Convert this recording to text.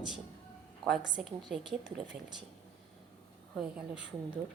কয়েক সেকেন্ড রেখে তুলে ফেলছি। হয়ে গেল সুন্দর।